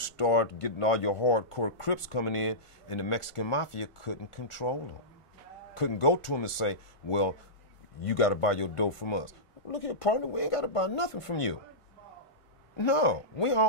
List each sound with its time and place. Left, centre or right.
0.0 s speech: left
5.8 s speech: left
9.7 s speech: left
12.7 s speech: left